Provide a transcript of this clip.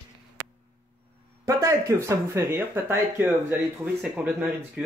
Peut-être que ça vous fait rire, peut-être que vous allez trouver que c'est complètement ridicule.